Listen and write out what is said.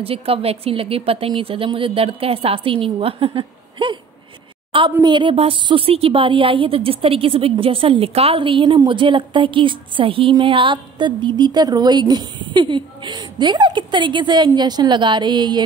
मुझे कब वैक्सीन लग गई पता ही नहीं चला, मुझे दर्द का एहसास ही नहीं हुआ। अब मेरे पास सुसी की बारी आई है, तो जिस तरीके से वो इंजेक्शन निकाल रही है ना, मुझे लगता है कि सही में आप तो दीदी तो रोएगी। देखना किस तरीके से इंजेक्शन लगा रही है ये।